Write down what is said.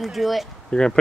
Do it. You're going to put